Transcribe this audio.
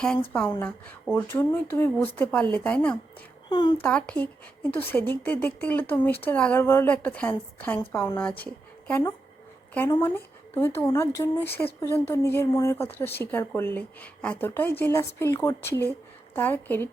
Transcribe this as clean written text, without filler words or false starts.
Thanks পাওনা। ওর জন্যই তুমি বুঝতে পারলে, তাই না? হুম, তা ঠিক, কিন্তু সেদিক দিয়ে দেখতে গেলে তো মিস্টার আগারওয়ালেরও একটা thanks পাওনা আছে। কেন? কেন মানে? তুমি তো ওনার জন্যই শেষ পর্যন্ত নিজের মনের কথাটা স্বীকার করলে। এতটাই জেলাস ফিল করছিলে, তার ক্রেডিট।